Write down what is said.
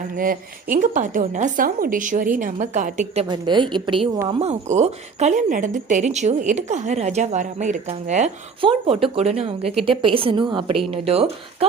இங்கே பார்த்தோன்னா சாமுண்டீஸ்வரி நம்ம கார்த்திக்கிட்ட வந்து இப்படி உன் அம்மாவுக்கும் கல்யாணம் நடந்து தெரிஞ்சும் எதுக்காக ராஜா வராமல் இருக்காங்க, ஃபோன் போட்டு கொடுன்னு அவங்க கிட்ட பேசணும் அப்படின்னதும்.